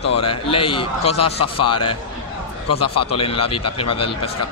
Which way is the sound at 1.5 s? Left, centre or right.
Left.